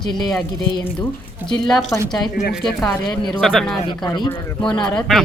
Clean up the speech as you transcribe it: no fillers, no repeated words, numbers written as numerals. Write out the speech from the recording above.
ಜಿಲ್ಲೆಯಾಗಿದೆ ಎಂದು ಜಿಲ್ಲಾ ಪಂಚಾಯತ್ ಮುಖ್ಯ ಕಾರ್ಯನಿರ್ವಹಣಾಧಿಕಾರಿ ಮೋನಾರತ್.